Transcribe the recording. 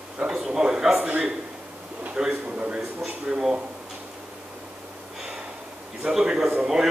Zato smo malo i kasnili, hteli smo da ga ispoštujemo. I zato bih vas zamolio.